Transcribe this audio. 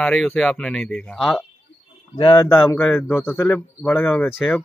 आ रही उसे आपने नहीं देखा? ज़्यादा हमको दो तसले बढ़ गए होंगे, 6।